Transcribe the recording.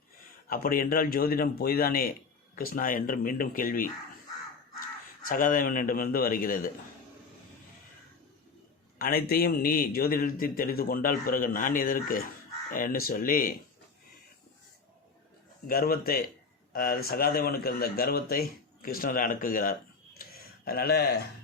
அப்படி என்றால் ஜோதிடம் பொய்தானே கிருஷ்ணா என்று மீண்டும் கேள்வி சகாதேவனிடமிருந்து வருகிறது. அனைத்தையும் நீ ஜோதிடத்தில் தெரிந்து கொண்டால் பிறகு நான் எதற்கு என்று சொல்லி கர்வத்தை, அதாவது சகாதேவனுக்கு இருந்த கர்வத்தை கிருஷ்ணர் அடக்குகிறார். அதனால்.